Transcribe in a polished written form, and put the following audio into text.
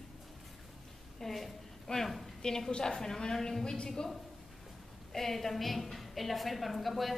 Bueno, tienes que usar fenómenos lingüísticos. También en la felpa nunca puede